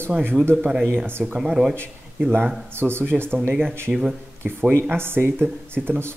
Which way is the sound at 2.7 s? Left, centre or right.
Right.